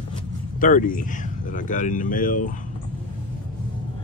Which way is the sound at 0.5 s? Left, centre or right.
Left.